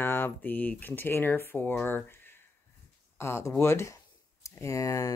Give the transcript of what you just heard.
Have the container for the wood, and